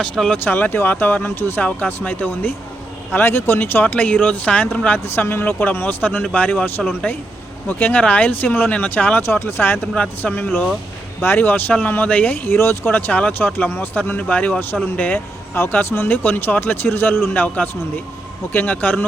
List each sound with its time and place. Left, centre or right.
0.0 s speech: centre
0.4 s speech: left
9.2 s speech: left
9.8 s speech: centre
12.5 s speech: left
13.1 s speech: left
18.5 s speech: left